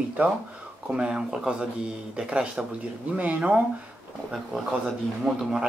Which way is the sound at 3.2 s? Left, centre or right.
Right.